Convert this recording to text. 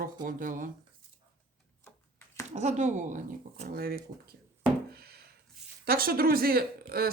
Проходило. Задоволені по королеві кубків. Так що, друзі,